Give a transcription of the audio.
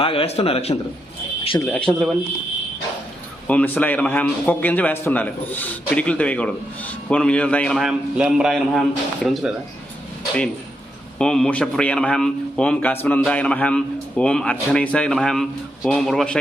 బాగా వేస్తున్నారు అక్షంతలు. అక్షంతలు అక్షంతలు ఇవ్వండి. ఓం నిశ్చలాయ నమః. ఒక్కొక్క గింజ వేస్తుండాలి, పిడికిలతో వేయకూడదు. ఓం మిలిందాయ నమః, లంబరాయ నమః. ఇక్కడ ఉంచలేదా? వేయండి. ఓం మూషప్రియ నమః, ఓం కాశ్మనందాయ నమః, ఓం అర్ధనైశాయ నమః, ఓం ఉర్వశ.